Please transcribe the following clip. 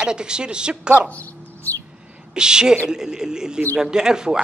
على تكسير السكر. الشيء اللي ما بنعرفه.